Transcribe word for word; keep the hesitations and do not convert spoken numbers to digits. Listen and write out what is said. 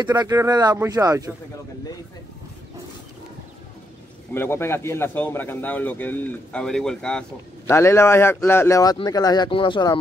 Tranquilo, muchacho. No sé qué es lo que él dice. Me le voy a pegar aquí en la sombra que andaba en lo que él averigua el caso. Dale, le va a, le, le va a tener que la con una sola mano.